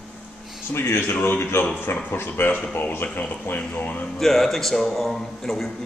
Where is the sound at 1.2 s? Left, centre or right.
Left.